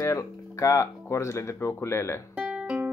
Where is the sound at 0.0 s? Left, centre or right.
Left.